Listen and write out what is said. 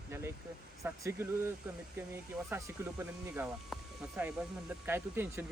आपल्याला एक 700 किलो कमीत कमी किंवा 600 किलोपर्यंत निघावा. मग साहेबाच म्हणलं, काय तू टेन्शन.